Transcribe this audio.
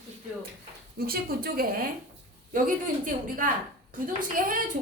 69쪽에 여기도 이제 우리가 부등식의 해.